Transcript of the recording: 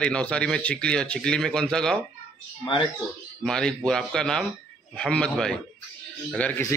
नवसारी में चिखली, और चिखली में कौन सा गांव? मानिकपुर। मानिकपुर। आपका नाम? मोहम्मद भाई। अगर किसी